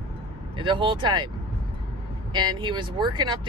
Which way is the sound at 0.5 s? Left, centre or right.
Centre.